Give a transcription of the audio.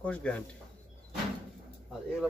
কোষ গ্যারান্টি। আর এগুলো।